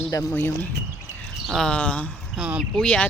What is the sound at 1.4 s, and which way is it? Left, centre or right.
Speech, centre.